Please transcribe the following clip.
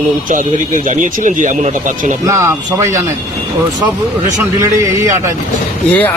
উচ্চ আধিকারিকদের জানিয়েছিলেন যে এমন আটা পাচ্ছেন আপনি? না, সবাই জানে, ও সব রেশন ডিলারই এই আটা দিচ্ছে। এ।